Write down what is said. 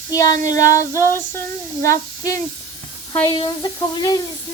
Yani razı olsun. Rabbim hayrınızı kabul eylesin.